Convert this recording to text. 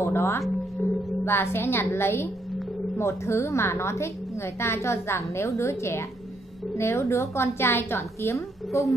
Đó và sẽ nhặt lấy một thứ mà nó thích. Người ta cho rằng nếu đứa con trai chọn kiếm, cung.